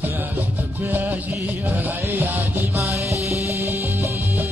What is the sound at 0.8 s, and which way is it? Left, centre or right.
Music, right.